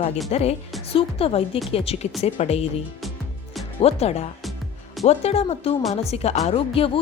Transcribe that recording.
ಆಗಿದ್ದರೆ ಸೂಕ್ತ ವೈದ್ಯಕೀಯ ಚಿಕಿತ್ಸೆ ಪಡೆಯಿರಿ. ಒತ್ತಡ. ಒತ್ತಡ ಮತ್ತು ಮಾನಸಿಕ ಆರೋಗ್ಯವೂ.